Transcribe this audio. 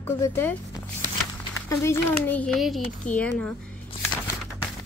आपको पता है, अभी जो हमने ये रीड किया है ना।